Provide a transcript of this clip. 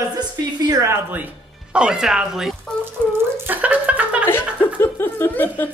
Is this Fifi or Adley? Oh, it's Adley.